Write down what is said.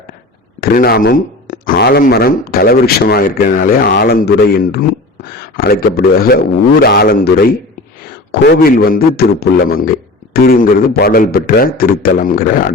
திருநாமம் ஆலமரம் தலவிருட்சமாக இருக்கிறதுனாலே ஆலந்துறை என்றும் அழைக்கப்படுவதாக. ஊர் ஆலந்துறை, கோவில் திருப்புள்ளமங்கை. திருங்கிறது பாடல் பெற்ற திருத்தலம்ங்கிற.